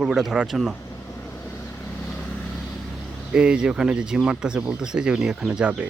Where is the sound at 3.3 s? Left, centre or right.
Centre.